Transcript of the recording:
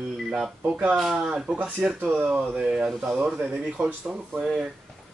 El poco acierto de anotador de David Holston fue